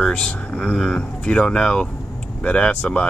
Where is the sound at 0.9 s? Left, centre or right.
Centre.